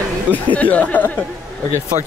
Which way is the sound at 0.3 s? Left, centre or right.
Left.